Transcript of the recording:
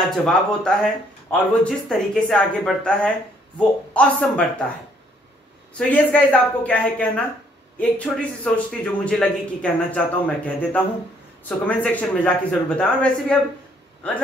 जवाब होता है और वो जिस तरीके से आगे बढ़ता है वो ऑसम बढ़ता है। So yes guys, आपको क्या है कहना, एक छोटी सी सोच थी जो मुझे लगी कि कहना चाहता हूं, मैं कह देता हूं। So comment section में जाके जरूर बताएं। और वैसे भी अब मतलब।